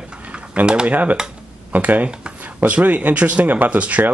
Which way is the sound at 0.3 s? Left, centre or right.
Right.